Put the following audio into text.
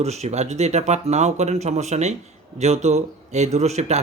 শরীফ। আর যদি এটা পাঠ নাও করেন সমস্যা নেই, যেহেতু এই দুরূদ শরীফটা।